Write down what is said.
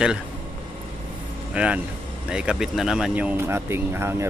Ayan, naikabit na naman yung ating hanger.